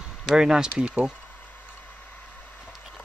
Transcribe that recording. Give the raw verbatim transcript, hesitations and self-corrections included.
Very nice people.